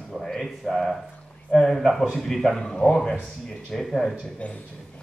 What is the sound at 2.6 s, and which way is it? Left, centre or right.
Speech, centre.